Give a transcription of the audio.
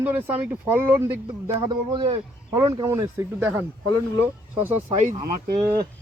সুন্দর এসছে। আমি একটু ফলন দেখাতে বলবো যে ফলন কেমন এসছে, একটু দেখান ফলনগুলো, শশার সাইজ। আমাকে।